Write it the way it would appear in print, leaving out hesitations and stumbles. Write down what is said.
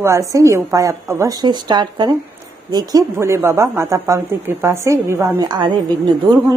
गुरुवार से ये उपाय आप अवश्य स्टार्ट करें। देखिए भोले बाबा माता पार्वती कृपा से विवाह में आ रहे विघ्न दूर होंगे।